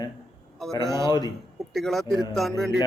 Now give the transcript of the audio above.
പരമാവധി കുട്ടികളെ തിരുത്താൻ വേണ്ടി.